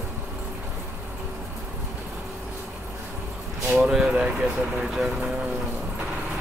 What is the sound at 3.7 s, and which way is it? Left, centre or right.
Speech, centre.